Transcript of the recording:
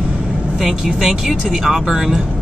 Thank you, thank you to the Auburn